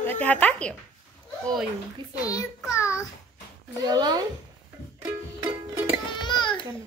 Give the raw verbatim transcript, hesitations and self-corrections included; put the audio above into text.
Já tá aqui, ó. Oi, o que foi? Violão?